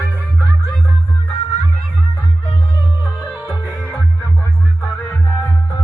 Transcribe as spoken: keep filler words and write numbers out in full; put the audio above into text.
আছে তখন আমারে থাকবি।